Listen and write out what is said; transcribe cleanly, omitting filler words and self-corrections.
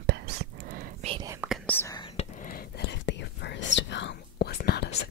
Made him concerned that if the first film was not a